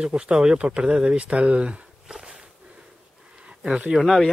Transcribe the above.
Gustado yo por perder de vista el río Navia.